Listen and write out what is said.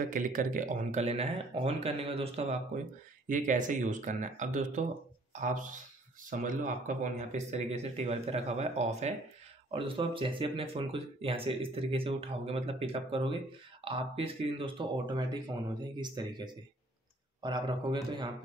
Click करके on कर लेना है। ऑन करने के बाद दोस्तों अब आपको ये कैसे यूज़ करना है। अब दोस्तों आप समझ लो आपका फ़ोन यहाँ पे इस तरीके से टेबल पे रखा हुआ है, ऑफ है, और दोस्तों आप जैसे अपने फ़ोन को यहाँ से इस तरीके से उठाओगे, मतलब पिकअप करोगे, आपकी स्क्रीन दोस्तों ऑटोमेटिक ऑन हो जाएगी इस तरीके से। और आप रखोगे तो यहाँ।